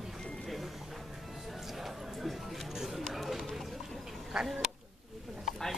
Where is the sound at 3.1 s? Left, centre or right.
Centre.